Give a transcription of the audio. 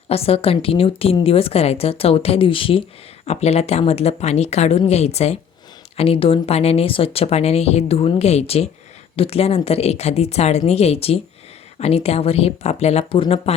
असं कंटिन्यू 3 दिवस करायचं. चौथ्या दिवशी आपल्याला त्यामधलं पाणी काढून घ्यायचं आहे आणि 2 पाण्याने, स्वच्छ पाण्याने हे धुवून घ्यायचे. धुतल्यानंतर एखादी चाळणी घ्यायची आणि त्यावर हे आपल्याला पूर्ण पाणी.